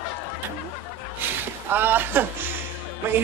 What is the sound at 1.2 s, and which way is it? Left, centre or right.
Speech, right.